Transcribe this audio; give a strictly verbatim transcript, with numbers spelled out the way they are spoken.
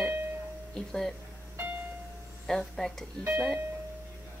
E flat, F back to E flat.